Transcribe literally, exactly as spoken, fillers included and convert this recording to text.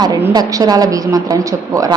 రెండు అక్షరాల బీజమంత్రాన్ని చెప్పు.